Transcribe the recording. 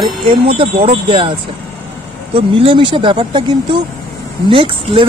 এর মধ্যে বরফ দেয়া আছে, তো মিলেমিশে ব্যাপারটা কিন্তু নেক্সট লেভেল।